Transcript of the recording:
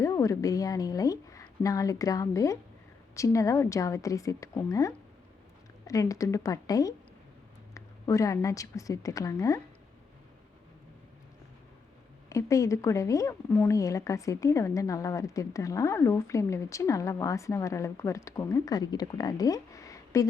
ஒரு பிரியாணி இலை, 4 கிராம்பு, சின்னதாக ஒரு ஜாவத்திரி சேர்த்துக்கோங்க. 2 துண்டு பட்டை, ஒரு அன்னாச்சி பூ சேர்த்துக்கலாங்க. இப்போ இது கூடவே 3 ஏலக்காய் சேர்த்து இதை வந்து நல்லா வறுத்து எடுத்துடலாம். லோ ஃப்ளேமில் வச்சு நல்லா வாசனை வர அளவுக்கு வறுத்துக்கோங்க, கருகிடக்கூடாது. இப்போ இது